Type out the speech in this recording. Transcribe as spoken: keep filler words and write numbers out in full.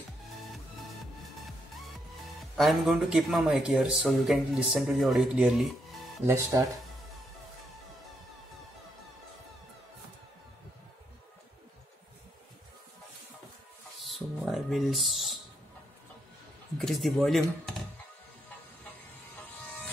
I am going to keep my mic here so you can listen to the audio clearly. Let's start. So I will increase the volume.